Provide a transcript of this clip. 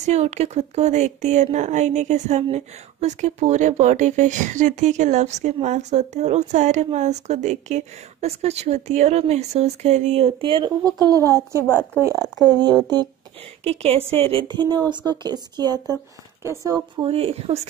से उठ के खुद को देखती है ना आईने के सामने, उसके पूरे बॉडी पे रिद्धि के लफ्ज़ के मार्क्स होते हैं और उन सारे मार्क्स को देख के उसको छूती है और वो महसूस कर रही होती है और वो कल रात की बात को याद कर रही होती है कि कैसे रिद्धि ने उसको किस किया था, कैसे वो पूरी उसके।